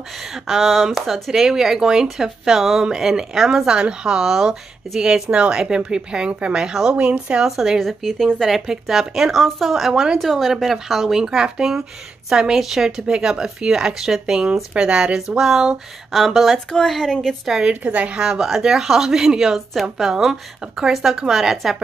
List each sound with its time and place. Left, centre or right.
0.3 s speech: centre; by 7.4 s right
7.4 s speech: centre
7.8 s speech: centre
11.2 s speech: centre
16.5 s a woman's voice: centre
17.5 s speech: centre
17.8 s speech: right
18.2 s speech: centre